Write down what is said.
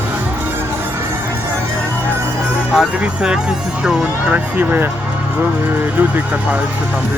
А дивіться, якісь ще вон красиві люди катаються там.